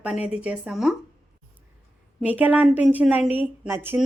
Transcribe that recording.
అనేది చేసాము. మీకు ఎలా అనిపించిందండి? నచ్చిందా?